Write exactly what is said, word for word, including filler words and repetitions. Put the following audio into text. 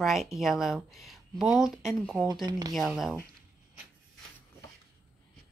Bright yellow, bold and golden yellow.